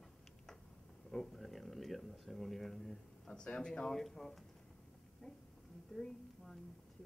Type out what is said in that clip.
Oh, hang on, let me get in the same one here. On Sam's count? Your count. Okay, 3, 1, 2.